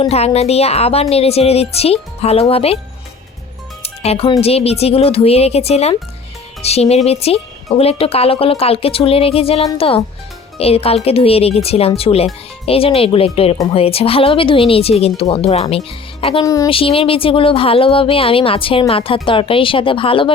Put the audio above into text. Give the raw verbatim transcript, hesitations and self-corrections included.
ঢাকনা দিয়ে আবার নেড়ে চেড়ে দিচ্ছি ভালোভাবে। এখন যে বিচিগুলো ধুয়ে রেখেছিলাম, শিমের বিচি, ওগুলো একটু কালো কালো, কালকে ছুলে রেখেছিলাম তো, এই কালকে ধুয়ে রেখেছিলাম চুলে, এই জন্য এগুলো একটু এরকম হয়েছে। ভালোভাবে ধুয়ে নিয়েছি কিন্তু বন্ধুরা আমি। এখন শিমের বিচিগুলো ভালোভাবে আমি মাছের মাথার তরকারির সাথে ভালোভাবে।